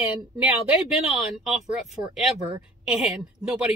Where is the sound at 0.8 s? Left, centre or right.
Centre.